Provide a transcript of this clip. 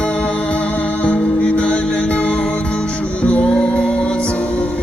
І дай для нього душу розум.